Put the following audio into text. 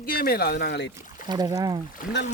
மேல அது நாங்கள் ஏற்றி. அடடா. இந்த.